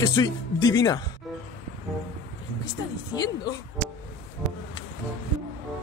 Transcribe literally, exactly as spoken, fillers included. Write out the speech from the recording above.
Que soy divina. ¿Qué está diciendo?